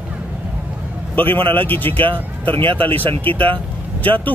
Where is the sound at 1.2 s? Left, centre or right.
Left.